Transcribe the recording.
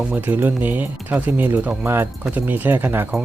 มือถือรุ่นนี้ เท่าที่มีหลุดออกมาก็จะมีแค่ขนาดของ